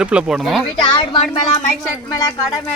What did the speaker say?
நெருப்பில் போடணும். வீட்டு ஆடு மாடு மேல, மைக் செட் மேல, கடை மேல.